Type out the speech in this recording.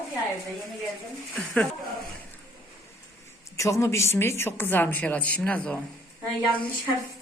Ya evde yeni geldim. Çok mu pişmiş? Çok kızarmış herhalde. Şimdi o. Ha, yanmış.